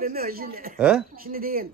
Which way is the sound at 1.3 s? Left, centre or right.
Right.